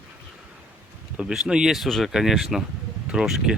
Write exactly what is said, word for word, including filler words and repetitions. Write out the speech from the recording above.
Тобі ж, ну, є вже, звісно, трошки.